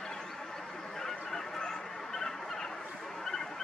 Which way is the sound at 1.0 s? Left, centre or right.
Centre.